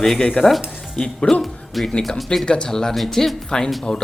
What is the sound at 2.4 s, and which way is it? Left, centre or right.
Speech, left.